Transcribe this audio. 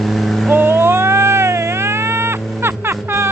โอ้ย